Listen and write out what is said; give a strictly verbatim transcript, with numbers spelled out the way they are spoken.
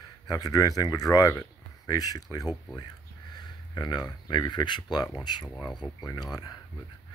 Have to do anything but drive it, basically, hopefully. And uh, maybe fix a flat once in a while, hopefully not. But.